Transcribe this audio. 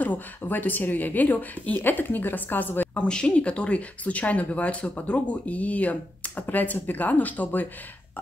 В эту серию я верю. И эта книга рассказывает о мужчине, который случайно убивает свою подругу и отправляется в бега, чтобы